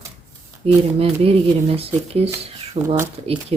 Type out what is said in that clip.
21-28 Şubat.